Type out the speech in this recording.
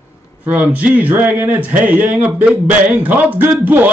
From G-Dragon and Taeyang of Big Bang called Good Boy.